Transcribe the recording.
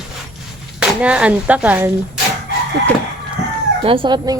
Inaantakan. Nasakit na.